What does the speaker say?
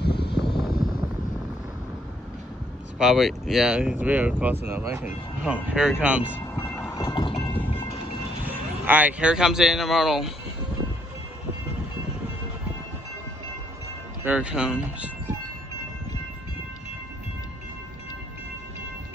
It's probably, yeah, he's really close enough. I can, oh, here it comes. Alright, here comes the intermodal. Here it comes.